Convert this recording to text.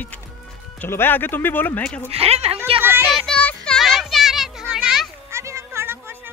चलो भाई आगे तुम भी बोलो, मैं क्या बोलूं। अरे हम क्या बोले दोस्तों, हम जा रहे हैं थोड़ा, अभी हम थोड़ा पहुंचने।